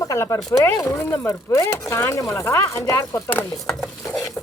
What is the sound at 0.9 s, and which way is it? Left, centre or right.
Speech, left.